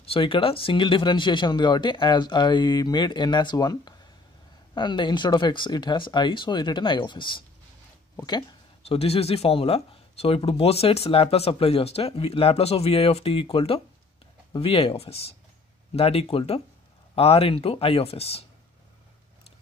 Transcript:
So ఇక్కడ single differentiation ఉంది కాబట్టి as I made n as 1 and instead of x it has I, so it written I of s. Okay, so this is the formula. So ఇప్పుడు both sides Laplace apply చేస్తే Laplace of vi of t equal to vi of s, that equal to r into I of s.